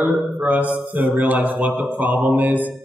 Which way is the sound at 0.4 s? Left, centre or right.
Centre.